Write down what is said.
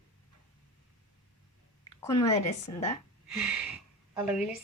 Konu arasında. Alabilirsin.